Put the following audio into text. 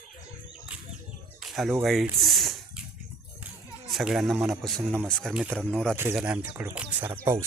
Hello guides, सगळ्यांना मनापासून नमस्कार. मित्रांनो, रात्री झाला आमच्याकडे खूप सारा पाऊस.